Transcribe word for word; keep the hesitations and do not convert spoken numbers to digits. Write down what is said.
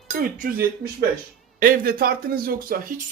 üç yüz yetmiş beş. Evde tartınız yoksa hiç